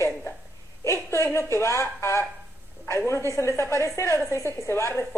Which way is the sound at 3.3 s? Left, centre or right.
Left.